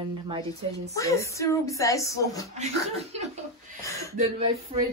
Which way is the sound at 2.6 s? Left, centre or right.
Right.